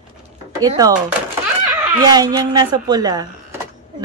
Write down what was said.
Ito. Yan, yung nasa pula.